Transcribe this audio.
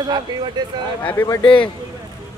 Happy birthday.